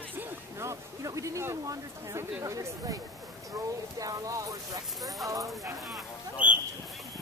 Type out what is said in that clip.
No, you know, we didn't even wander town. We just like drove down towards Rexford. Oh, yeah.